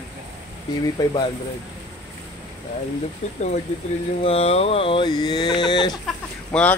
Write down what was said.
PW 500. Ang lupit na magtitrill yung mama. Oh, yes. Mga